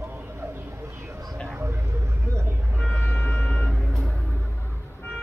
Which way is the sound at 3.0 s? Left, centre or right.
Centre.